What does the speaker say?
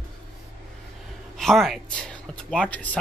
Alright, let's watch some.